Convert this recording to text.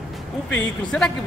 O veículo, será que o